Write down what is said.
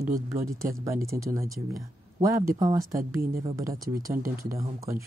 Those bloody tax bandits into Nigeria? Why have the powers that be never bothered to return them to their home country?